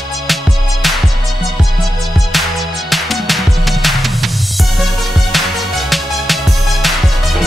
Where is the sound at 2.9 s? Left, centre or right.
Centre.